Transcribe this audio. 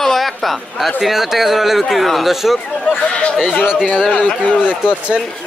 একটা। আর 3000 টাকা জোড়া হলে বিক্রি করবেন। দর্শক, এই জোড়া 3000 হলে বিক্রি করবেন, দেখতে পাচ্ছেন।